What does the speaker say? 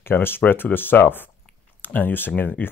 can spread to the south. And you